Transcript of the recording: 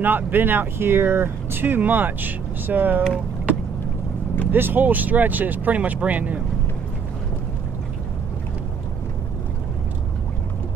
Not been out here too much, so this whole stretch is pretty much brand new.